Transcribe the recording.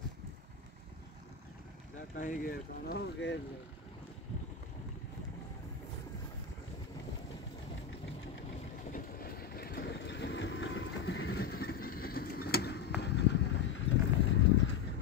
जा कहीं गेर कौन हो गेर ले।